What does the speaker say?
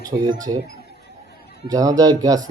ছড়িয়েছে। জানা যায়, গ্যাস।